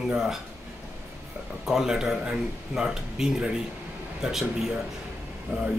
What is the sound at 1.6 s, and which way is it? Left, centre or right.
Speech, centre.